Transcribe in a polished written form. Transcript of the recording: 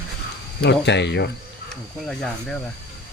เราใจอยู่ คนละอย่างเด้อล่ะ